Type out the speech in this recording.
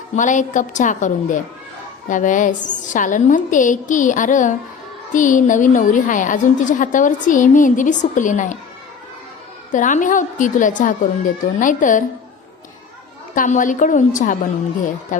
मला एक कप चहा करून दे. त्यावेळेस शालन म्हणते की अरे, ती नवी नवरी आहे, अजून तिच्या हातावरची मेहंदी बी सुकली नाही, तर आम्ही आहोत की तुला चहा करून देतो, नाहीतर कामवालीकडून चहा बनवून घे. त्या.